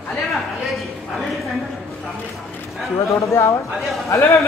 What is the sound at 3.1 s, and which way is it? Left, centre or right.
A man's voice, left.